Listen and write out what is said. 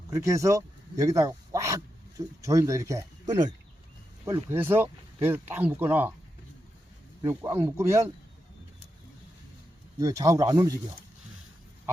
그렇게 해서 여기다가 꽉 조입니다. 이렇게 끈을 해서 그래서 딱 묶어놔. 그리고 꽉 묶으면 이거 좌우로 안 움직여.